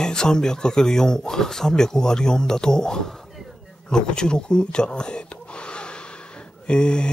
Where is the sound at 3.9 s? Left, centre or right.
Centre.